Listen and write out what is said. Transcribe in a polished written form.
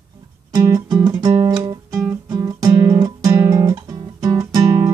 (no speech)